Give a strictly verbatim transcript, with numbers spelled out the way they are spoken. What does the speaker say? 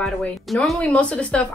Right away. Normally most of the stuff